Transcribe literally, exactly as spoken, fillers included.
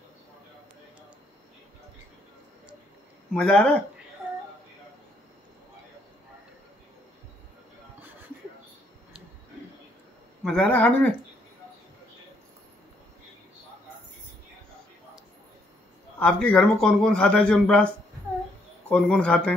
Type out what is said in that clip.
मजा आ रहा है? मजा आ रहा है खाने में? आपके घर में कौन कौन खाता है च्यवनप्राश? कौन कौन खाते हैं?